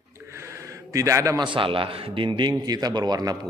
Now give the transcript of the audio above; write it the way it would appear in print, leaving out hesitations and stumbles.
Tidak ada masalah dinding kita berwarna putih.